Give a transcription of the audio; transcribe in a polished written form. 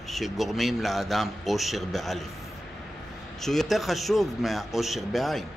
שגורמים לאדם אושר באלף, שהוא יותר חשוב מהאושר בעין.